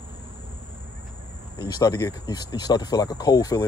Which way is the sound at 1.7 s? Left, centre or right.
Centre.